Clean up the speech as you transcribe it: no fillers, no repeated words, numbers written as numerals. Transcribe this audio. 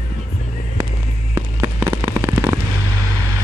(no speech)